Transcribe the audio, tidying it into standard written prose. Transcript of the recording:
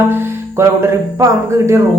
കുറെ കൂട്ടർ. ഇപ്പം നമുക്ക് കിട്ടിയ.